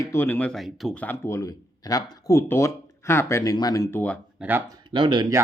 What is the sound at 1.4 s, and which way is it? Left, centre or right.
Speech, left.